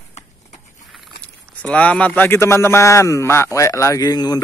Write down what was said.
Selamat pagi teman-teman. Mak Wek lagi ngunduh.